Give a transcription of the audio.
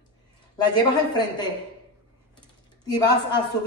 La llevas al frente y vas a subir.